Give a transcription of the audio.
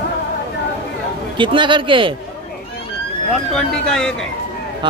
कितना करके? 120 का एक है।